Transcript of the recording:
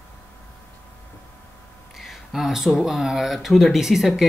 Through the DC